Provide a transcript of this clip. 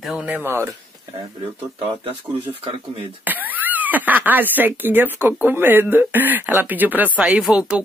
Então, né, Mauro? É, breu total. Até as corujas ficaram com medo. A Chequinha ficou com medo. Ela pediu pra sair, voltou.